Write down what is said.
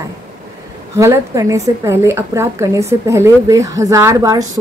गलत करने से पहले, अपराध करने से पहले वे 1000 बार।